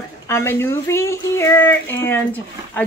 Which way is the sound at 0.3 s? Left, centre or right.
Centre.